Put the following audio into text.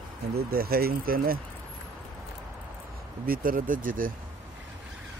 Indi deháiyum kene, bútore de zede.